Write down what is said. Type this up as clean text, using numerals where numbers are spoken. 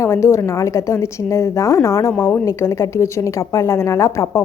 வந்து ஒரு 4 கத்தை வந்து சின்னது தான். நானும் அம்மாவும் இன்றைக்கி வந்து கட்டி வச்சோம். இன்றைக்கி அப்பா இல்லாதனால அப்புறம் அப்பா.